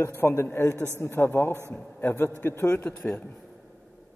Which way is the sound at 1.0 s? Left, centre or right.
Left.